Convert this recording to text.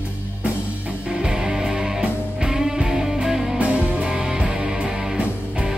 (no speech)